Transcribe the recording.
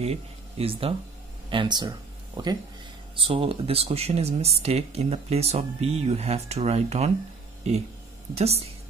A is the answer. Okay, so this question is mistake. In the place of B you have to write down A. Just